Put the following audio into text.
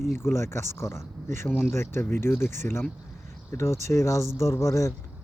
ইগুলায় কাজ করা, এই সম্বন্ধে একটা ভিডিও দেখছিলাম। এটা হচ্ছে রাজদরবারের।